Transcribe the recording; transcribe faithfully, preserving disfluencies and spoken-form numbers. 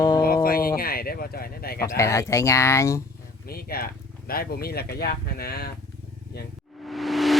บ่ค่อยง่ายๆได้บ่จ่อยแนวใดก็ได้ ขอบใจเอาใจง่าย มีก็ได้บ่มีแล้วก็ยากหั้นนะยัง.